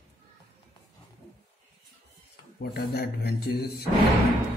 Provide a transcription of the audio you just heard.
What are the advantages?